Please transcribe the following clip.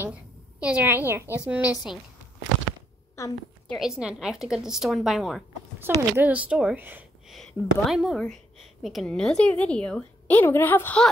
It's right here. It's missing. There is none. I have to go to the store and buy more. So I'm going to go to the store, buy more, make another video, and we're going to have hot